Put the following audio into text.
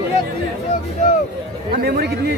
Memory कितनी?